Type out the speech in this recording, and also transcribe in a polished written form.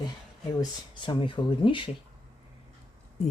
І ось самий холодніший.